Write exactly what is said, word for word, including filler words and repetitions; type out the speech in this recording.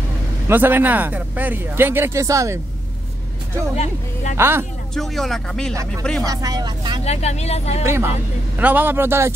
No sabes nada. ¿Quién crees que sabe? Chuy. La, la ¿Ah? Chuy o la Camila, mi prima. Sabe bastante. La Camila sabe mi prima. Bastante. No, vamos a preguntar a